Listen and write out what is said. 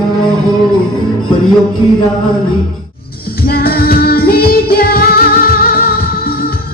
हो परियों की रानी। जाने जा।